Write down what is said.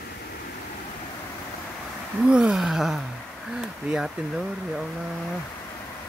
Wah, liatin lur, ya Allah.